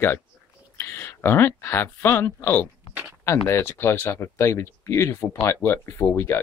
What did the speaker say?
go. All right, have fun. Oh, and there's a close-up of David's beautiful pipework before we go.